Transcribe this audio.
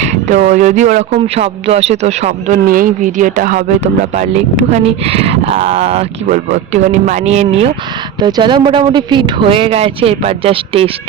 তো যদি ওরকম শব্দ আসে তো শব্দ নিয়েই ভিডিওটা হবে, তোমরা পারলে একটুখানি কি বলবো, একটুখানি মানিয়ে নিও। তো চলো মোটামুটি ফিট হয়ে গেছে, এরপর জাস্ট টেস্ট।